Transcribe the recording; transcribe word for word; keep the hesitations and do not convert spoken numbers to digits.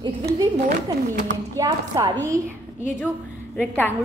It will be more convenient कि आप सारी ये जो रेक्टेंगुलर।